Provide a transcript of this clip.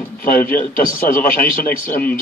Weil das ist also wahrscheinlich so ein